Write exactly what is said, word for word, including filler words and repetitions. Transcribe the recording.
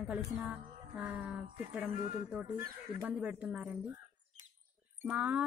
కలిసిన తిట్టడం, బూతులతోటి ఇబ్బంది పెడుతున్నారండి. మా.